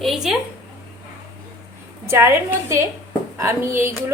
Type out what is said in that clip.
এই যে জারের মধ্যে আমি এইগুলো।